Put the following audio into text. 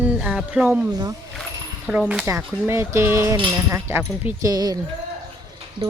พรมเนาะ พรมจากคุณแม่เจนนะคะ จากคุณพี่เจน